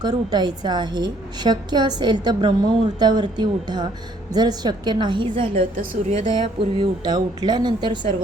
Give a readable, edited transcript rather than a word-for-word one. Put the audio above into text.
उठायचं आहे. शक्य असेल तर ब्रह्ममुहूर्तावरती उठा, जर शक्य नाही झालं तर सूर्योदयापूर्वी उठा. उठल्यानंतर सर्व.